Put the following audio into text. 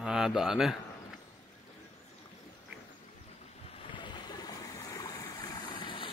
Ah, dá, né?